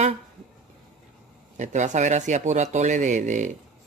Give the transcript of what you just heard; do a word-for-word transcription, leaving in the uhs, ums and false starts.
Te vas a ver así a puro atole de, de,